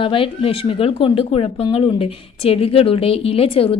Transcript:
White രശ്മികൾ കൊണ്ട് കുഴപ്പങ്ങളുണ്ട്. ചെടികളുടെ ഇല ചെറു.